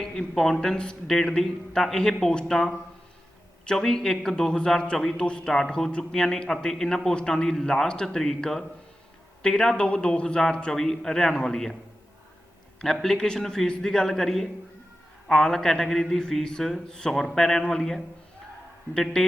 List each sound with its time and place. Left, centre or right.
0.0 s a man's voice: centre
3.7 s a man's voice: centre
5.2 s a man's voice: centre
12.8 s a man's voice: centre